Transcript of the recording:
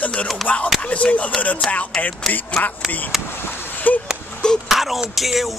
A little while, got to shake a little towel and beat my feet. Boop, boop. I don't care.